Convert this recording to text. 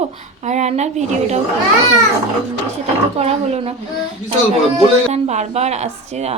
আর রান্নার ভিডিওটাও করবো সম্পূর্ণ, কিন্তু সেটা তো করা হলো না। তার কারণ বারবার আসছে।